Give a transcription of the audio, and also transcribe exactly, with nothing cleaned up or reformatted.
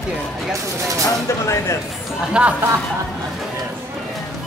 ありがとうございます。とんでもないです。